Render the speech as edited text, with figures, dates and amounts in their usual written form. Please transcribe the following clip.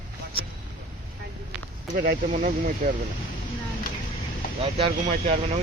রাইতে মনে হয় ঘুমাইতে পারবে না, রাইতে আর ঘুমাইতে পারবে না।